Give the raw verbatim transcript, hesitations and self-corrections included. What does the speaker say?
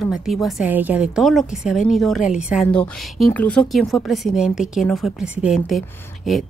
Hacia ella de todo lo que se ha venido realizando, incluso quién fue presidente, quién no fue presidente, eh,